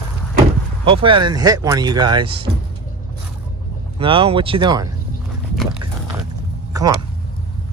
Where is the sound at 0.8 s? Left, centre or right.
Centre.